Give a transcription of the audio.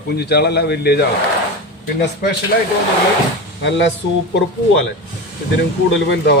കുഞ്ഞിച്ചാളല്ല, വലിയ ചാള. പിന്നെ സ്പെഷ്യലായിട്ട് വന്നത് നല്ല സൂപ്പർ പൂവാലൻ. ഇതിനും കൂടുതൽ വലുതാവാ.